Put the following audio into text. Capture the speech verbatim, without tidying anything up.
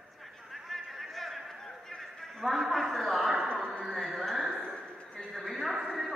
Van Hasselaar from the Netherlands is the winner of.